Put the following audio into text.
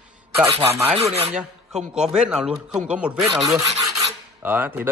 Cạo thoải mái luôn em nhé, không có vết nào luôn, không có một vết nào luôn. Đó, thì đây.